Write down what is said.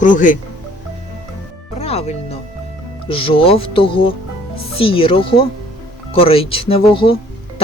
Круги? Правильно, жовтого, сірого, коричневого.